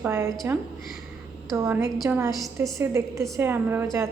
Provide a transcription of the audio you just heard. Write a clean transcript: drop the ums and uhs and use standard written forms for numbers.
আয়োজন। তো অনেকজন আসতেছে, দেখতেছে, আমরাও যাচ্ছি।